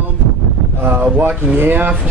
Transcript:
Walking aft.